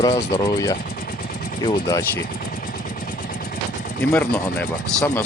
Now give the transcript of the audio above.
Здоров'я і удачі. І мирного неба. Саме.